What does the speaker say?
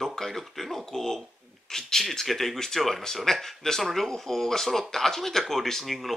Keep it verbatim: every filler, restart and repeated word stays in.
読解力というのをこうきっちりつけていく必要がありますよね。で、その両方が揃って初めてこうリスニングの。